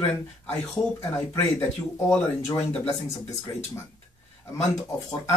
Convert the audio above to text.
I hope and I pray that you all are enjoying the blessings of this great month, a month of Quran.